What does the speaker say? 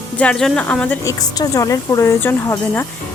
যার জন্য আমাদের এক্সট্রা জলের প্রয়োজন হবে না।